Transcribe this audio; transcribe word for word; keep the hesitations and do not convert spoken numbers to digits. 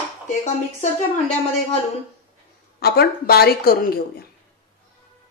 ते एका मिक्सरच्या भांड्यामध्ये घालून आपण बारीक करून घेऊया.